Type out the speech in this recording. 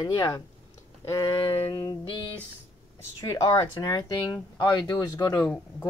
And yeah, and these street arts and everything, all you do is go to